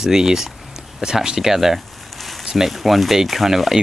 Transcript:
These attached together to make one big kind of,